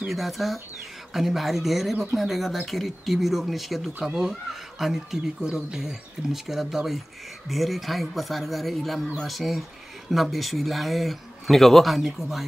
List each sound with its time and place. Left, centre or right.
0.0 s speech: centre